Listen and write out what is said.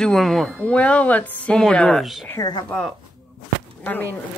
Do one more. Well, let's see. One more doors. Here, how about, I mean,